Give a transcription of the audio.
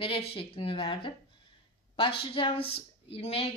Bere şeklini verdim. Başlayacağınız ilmeğe.